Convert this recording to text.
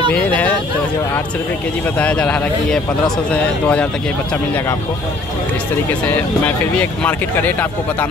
भेड़ है तो जो 800 रुपये केजी बताया जा रहा है कि ये 1500 से 2000 तक ये बच्चा मिल जाएगा आपको। इस तरीके से मैं फिर भी एक मार्केट का रेट आपको बताना।